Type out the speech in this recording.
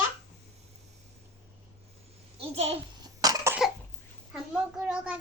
이제 밥 먹으러.